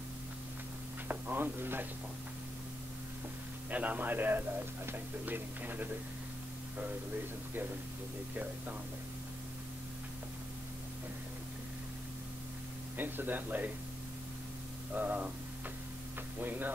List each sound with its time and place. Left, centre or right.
1.0 s speech: right
3.7 s speech: centre
12.9 s speech: right
15.0 s speech: right
16.3 s speech: right